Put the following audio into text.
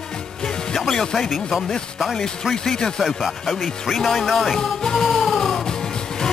Double your savings on this stylish three-seater sofa, only $399.